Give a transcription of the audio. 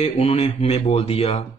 उन्होंने हमें बोल दिया।